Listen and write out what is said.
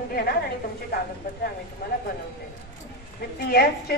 घेणार आणि तुमची कागदपत्र आम्ही तुम्हाला बनवून देणार. PF चे.